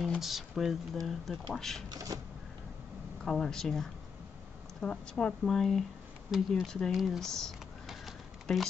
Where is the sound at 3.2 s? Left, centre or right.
Centre.